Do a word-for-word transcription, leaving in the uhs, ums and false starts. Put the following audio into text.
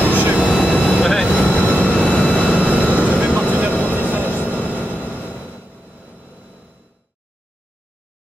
Touché. Ouais. Ça fait partie de l'apprentissage.